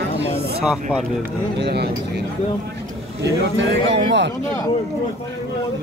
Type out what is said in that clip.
Сахт фарбе.